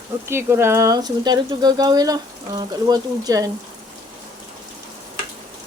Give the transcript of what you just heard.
Okey korang, sementara tu gaul-gaul lah. Kat luar tu hujan.